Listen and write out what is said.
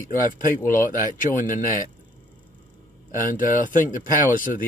To have people like that join the net. And I think the powers of the